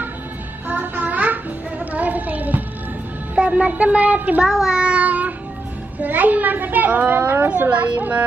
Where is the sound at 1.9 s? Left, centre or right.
Right.